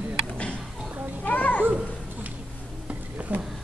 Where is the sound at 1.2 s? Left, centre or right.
Left.